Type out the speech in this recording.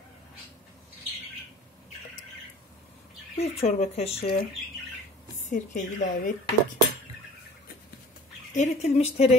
Bir çorba kaşığı sirke ilave ettik. Eritilmiş tereyağı.